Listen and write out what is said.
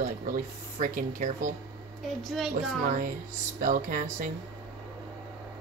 Like, really freaking careful with my spell casting.